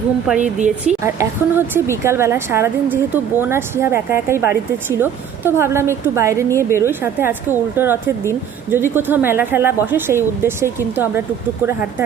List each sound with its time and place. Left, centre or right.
0.4 s speech: right
1.0 s speech: centre